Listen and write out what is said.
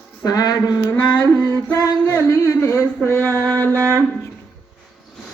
साडी नाही चांगली नेसयाला.